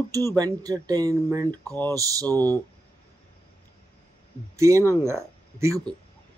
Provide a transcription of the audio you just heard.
YouTube entertainment కోసం దీనంగా దిగిపోయి.